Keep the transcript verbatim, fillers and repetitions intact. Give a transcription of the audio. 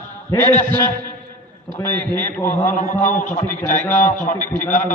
Head এসছে, তবে head কোথাও কোথাও সঠিক জায়গা, সঠিক ঠিকানা।